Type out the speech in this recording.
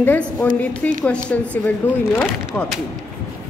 In this, only 3 questions you will do in your copy.